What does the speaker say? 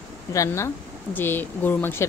রান্না, যে গরুর মাংসের।